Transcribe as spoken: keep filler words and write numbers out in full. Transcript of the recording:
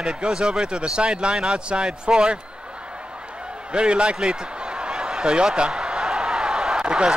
And it goes over to the sideline outside four. Very likely Toyota because.